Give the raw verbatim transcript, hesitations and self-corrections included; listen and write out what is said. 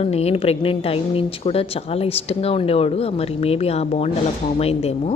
నేను pregnant time నుంచి కూడా చాలా ఇష్టంగా ఉండేవాడు. మరి మేబీ ఆ బాండ్ అలా ఫామ్ అయిందేమో.